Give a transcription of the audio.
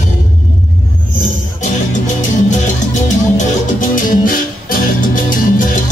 (no speech)